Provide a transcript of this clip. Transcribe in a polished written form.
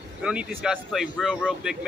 We don't need these guys to play real, real big